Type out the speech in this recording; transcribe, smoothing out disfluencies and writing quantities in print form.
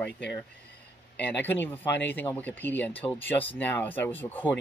Right there. And I couldn't even find anything on Wikipedia until just now as I was recording.